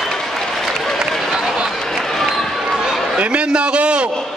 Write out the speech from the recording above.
Hemen dago.